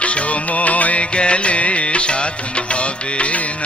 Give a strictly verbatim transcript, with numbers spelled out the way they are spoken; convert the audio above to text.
সময় গেলে সাধন হবে।